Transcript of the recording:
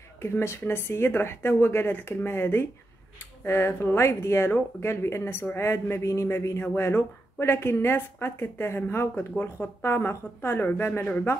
كيف ما شفنا السيد راه حتى هو قال هاد الكلمة هذه في ال live ديالو، قال بان سعاد ما بيني ما بينها والو، ولكن الناس بقات كتهمها وكتقول خطه ما خطه، لعبه ما لعبه.